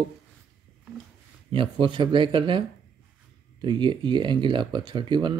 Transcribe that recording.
यहाँ force apply कर रहे हैं तो ये एंगल आपका 30 बन।